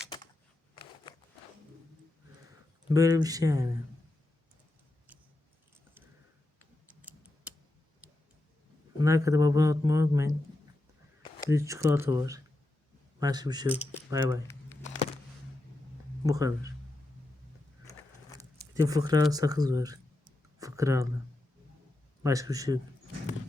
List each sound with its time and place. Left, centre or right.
1.1 s a sound: centre
2.9 s a man's voice: centre
9.0 s a man's voice: centre
11.4 s a man's voice: centre
14.8 s a sound: centre
16.2 s a man's voice: centre
18.7 s a man's voice: centre
20.6 s a sound: centre
22.2 s a man's voice: centre